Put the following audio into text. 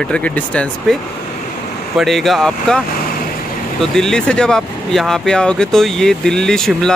के डिस्टेंस पे पड़ेगा आपका। तो दिल्ली से जब आप यहाँ पे आओगे तो ये दिल्ली शिमला।